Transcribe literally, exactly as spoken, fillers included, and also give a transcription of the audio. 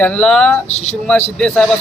त्यांना सुशीलकुमार शिंदे साहेब.